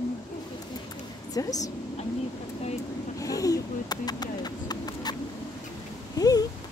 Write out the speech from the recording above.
Chcesz? Они когда их подкармливают, появляются. Hej.